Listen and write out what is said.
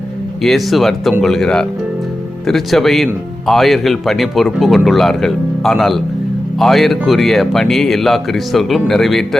இயேசு வருத்தம் கொள்கிறார். திருச்சபையின் ஆயர்கள் பணி பொறுப்பு கொண்டுள்ளார்கள். ஆனால் ஆயருக்குரிய பணியை எல்லா கிறிஸ்தவர்களும் நிறைவேற்ற